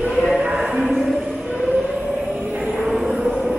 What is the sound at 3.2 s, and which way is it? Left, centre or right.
Train, centre.